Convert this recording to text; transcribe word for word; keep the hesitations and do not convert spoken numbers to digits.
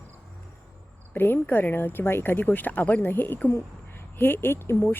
प्रेम करणं किंवा एखादी गोष्ट आवडणं हे एक हे एक इमोशन.